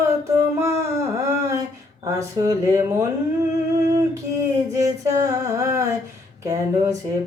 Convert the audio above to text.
তোমায়, আসলে মন কি যে চায়, কেন সে।